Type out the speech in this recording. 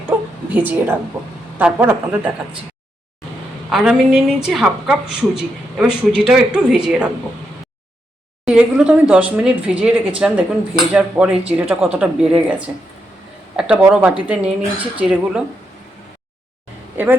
একটু ভিজিয়ে রাখবো, তারপর আপনাদের দেখাচ্ছি। আর আমি নিয়ে নিয়েছি হাফ কাপ সুজি। এবার সুজিটাও একটু ভিজিয়ে রাখবো। চিড়েগুলো তো আমি 10 মিনিট ভিজিয়ে রেখেছিলাম। দেখুন ভেজার পরে চিড়েটা কতটা বেড়ে গেছে। একটা বড় বাটিতে নিয়ে নিয়েছি চিড়েগুলো। এবার